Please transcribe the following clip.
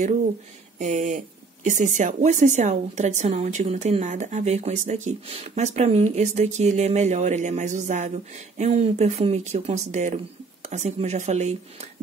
Essencial. O essencial tradicional antigo não tem nada a ver com esse daqui. Mas pra mim, esse daqui ele é melhor, ele é mais usável. É um perfume que eu considero, assim como eu já falei,